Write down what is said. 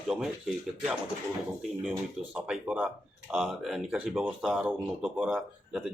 জমে, সেই ক্ষেত্রে আমাদের পৌর নিগম থেকে নিয়মিত সাফাই করা আর নিকাশি ব্যবস্থা আরও উন্নত করা, যাতে।